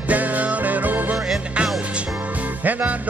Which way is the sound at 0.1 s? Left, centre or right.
Centre.